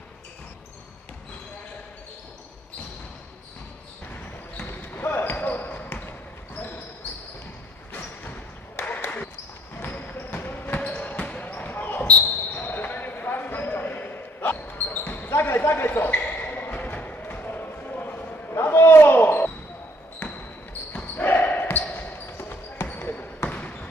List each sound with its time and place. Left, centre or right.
4.6 s basketball bounce: left
7.9 s a sound: left
9.8 s basketball bounce: left
15.2 s a sound: left
16.1 s basketball bounce: left
16.7 s music: left
18.5 s basketball bounce: left